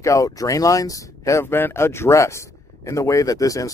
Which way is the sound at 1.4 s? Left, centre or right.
Left.